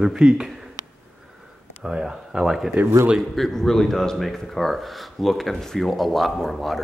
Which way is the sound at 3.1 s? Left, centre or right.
Centre.